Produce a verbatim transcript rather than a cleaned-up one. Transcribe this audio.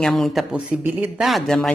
muita possibilidade, mas